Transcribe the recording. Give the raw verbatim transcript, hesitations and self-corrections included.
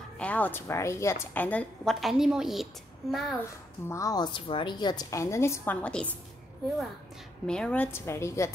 Out, very good. And then what animal eat? Mouse. Mouse, very good. And the next one, what is? Mirror. Mirror, very good.